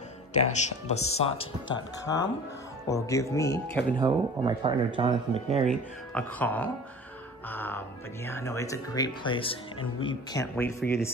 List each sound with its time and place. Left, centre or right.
0.3 s speech: left
4.0 s speech: centre
5.7 s speech: centre